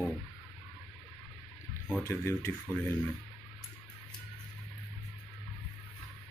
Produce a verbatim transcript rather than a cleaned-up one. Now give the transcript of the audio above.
What a beautiful helmet.